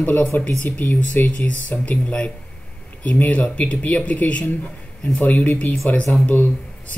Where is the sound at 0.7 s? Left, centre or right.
Left.